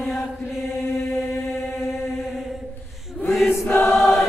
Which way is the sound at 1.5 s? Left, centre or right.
Centre.